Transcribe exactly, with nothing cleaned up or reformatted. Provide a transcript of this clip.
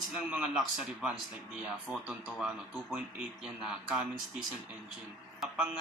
Silang mga luxury vans like the uh, Foton Toano two point eight yan na Cummins diesel engine. Pang